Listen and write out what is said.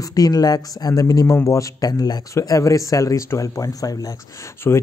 15 lakhs and the minimum was 10 lakhs. So average salary is 12.5 lakhs. So